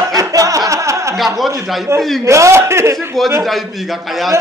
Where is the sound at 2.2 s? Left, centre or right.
Right.